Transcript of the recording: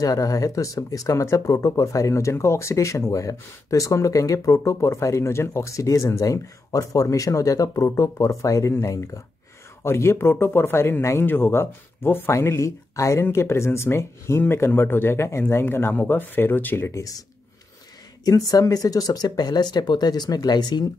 जा रहा है तो इसका मतलब प्रोटोपोर्फायरिनोजन का ऑक्सीडेशन हुआ है, तो इसको हम लोग कहेंगे प्रोटोपोर्फायरिनोजन ऑक्सीडेज एंजाइम, और फॉर्मेशन हो जाएगा प्रोटोपोर्फायरिन 9 का। और ये प्रोटोपोर्फायरिन 9 जो होगा वो फाइनली आयरन के प्रेजेंस में हीम में कन्वर्ट हो जाएगा। एंजाइम का नाम होगा फेरोचिलेटेज। इन सब में से जो सबसे पहला स्टेप होता है जिसमें ग्लाइसिन